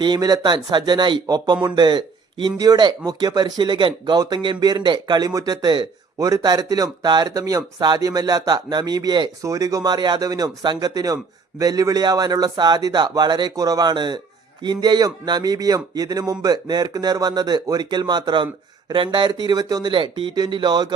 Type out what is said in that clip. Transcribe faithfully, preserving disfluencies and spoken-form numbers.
ടീമിലെത്താൻ സജ്ജനായി ഒപ്പമുണ്ട്. ഇന്ത്യയുടെ മുഖ്യ പരിശീലകൻ ഗൗതം ഗംഭീറിന്റെ കളിമുറ്റത്ത് ഒരു തരത്തിലും താരതമ്യം സാധ്യമല്ലാത്ത നമീബിയയെ സൂര്യകുമാർ യാദവിനും സംഘത്തിനും വെല്ലുവിളിയാവാനുള്ള സാധ്യത വളരെ കുറവാണ്. ഇന്ത്യയും നമീബിയയും ഇതിനു മുമ്പ് നേർക്കുനേർ വന്നത് ഒരിക്കൽ മാത്രം. രണ്ടായിരത്തി ഇരുപത്തിയൊന്നിലെ ടി ട്വന്റി ലോകകപ്പ്.